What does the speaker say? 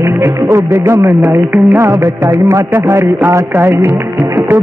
ඔබේ ගමනයි හිනාවටයි මට හරි ආසයි.